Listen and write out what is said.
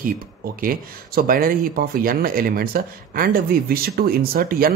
Heap. Okay, so binary heap of n elements, and we wish to insert n.